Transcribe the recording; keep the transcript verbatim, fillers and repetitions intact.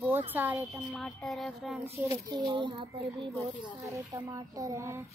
बहुत सारे टमाटर है फ्रेंड्स, ये देखिए यहाँ पर भी बहुत सारे टमाटर हैं।